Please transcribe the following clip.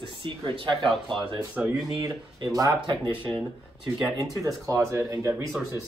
The secret checkout closet. So you need a lab technician to get into this closet and get resources.